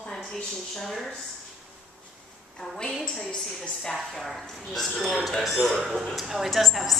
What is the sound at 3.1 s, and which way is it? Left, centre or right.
A woman's voice, centre.